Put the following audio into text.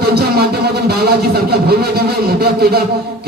त्यांच्या माध्यमातून बालाजी सारख्या भव्य दिव्य मोठ्या क्रीडा.